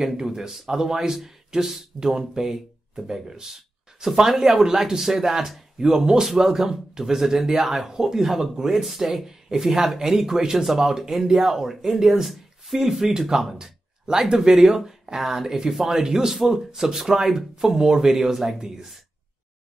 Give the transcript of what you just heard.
Can do this. Otherwise, just don't pay the beggars. So finally, I would like to say that you are most welcome to visit India. I hope you have a great stay. If you have any questions about India or Indians, feel free to comment. Like the video, and if you found it useful, subscribe for more videos like these.